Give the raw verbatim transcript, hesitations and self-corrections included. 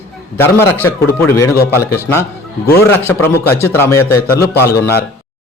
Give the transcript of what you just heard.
ధర్మరక్ష కుడుపూడి వేణుగోపాలకృష్ణ, గోరక్ష ప్రముఖ అచ్యుతరామయ్య తదితరులు పాల్గొన్నారు.